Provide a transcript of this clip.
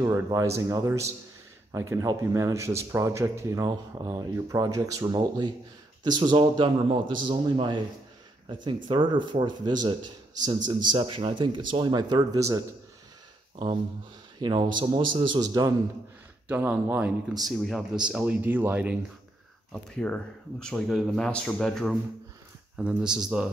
Or advising others. I can help you manage this project, your projects remotely. This was all done remote. This is only my, I think, third or fourth visit since inception. I think it's only my third visit. So most of this was done online. You can see we have this LED lighting up here. It looks really good in the master bedroom. And then this is the